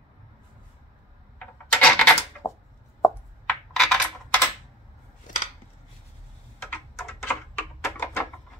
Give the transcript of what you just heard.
(no speech)